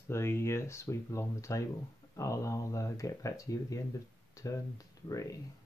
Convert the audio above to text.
The sweep along the table. I'll get back to you at the end of turn 3.